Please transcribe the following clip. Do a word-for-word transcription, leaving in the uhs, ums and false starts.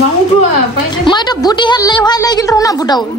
मैं तो बुटी है ले भाई लगिल रहना बुटाउ।